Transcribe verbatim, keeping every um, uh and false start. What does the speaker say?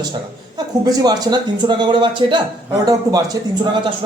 টাকা। হ্যাঁ, খুব বেশি বাড়ছে না, তিনশো টাকা করে বাড়ছে এটা, আর ওটাও একটু বাড়ছে, তিনশো টাকা চারশো।